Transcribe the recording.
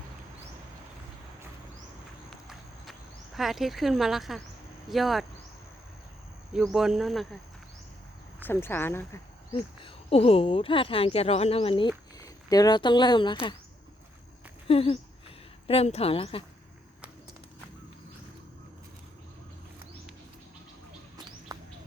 พระอาทิตย์ขึ้นมาแล้วค่ะ ยอด อยู่บนนั่นนะคะ สำสานะคะ โอ้โหท่าทางจะร้อนนะวันนี้ เดี๋ยวเราต้องเริ่มแล้วค่ะ เริ่มถอนแล้วค่ะ